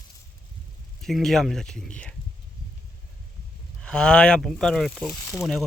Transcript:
진귀합니다, 진귀. 하얀 분가루를 뽑아내고.